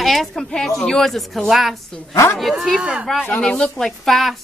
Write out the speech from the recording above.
Ass compared to yours is colossal. Your teeth are rotten, they look like fossils.